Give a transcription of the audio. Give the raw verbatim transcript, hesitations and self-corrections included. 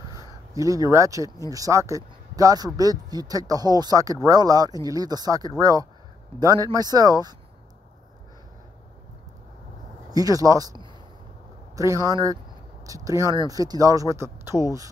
You leave your ratchet in your socket. God forbid you take the whole socket rail out and you leave the socket rail. Done it myself. You just lost three hundred to three hundred and fifty dollars worth of tools.